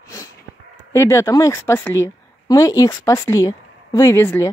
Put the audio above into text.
Ребята, мы их спасли. Мы их спасли. Вывезли.